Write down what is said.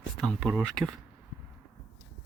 Стан порожків.